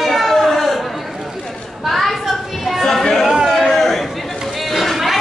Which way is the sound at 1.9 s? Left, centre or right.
Centre.